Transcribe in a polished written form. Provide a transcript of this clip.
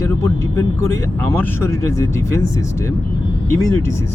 এটার উপর ডিপেন্ড করেই আমার শরীরে যে defence system, immunity system.